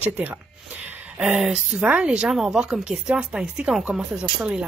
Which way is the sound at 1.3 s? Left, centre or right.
Centre.